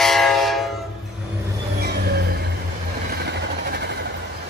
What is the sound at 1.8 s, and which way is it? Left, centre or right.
Vehicle, right.